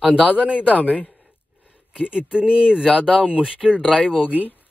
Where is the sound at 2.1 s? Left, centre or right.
Right.